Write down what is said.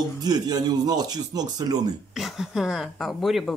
Обалдеть, я не узнал чеснок соленый. А у Бори был.